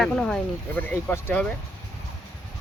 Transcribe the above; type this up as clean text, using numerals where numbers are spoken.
এখনো হয়নি। এবার এই পাশটা হবে।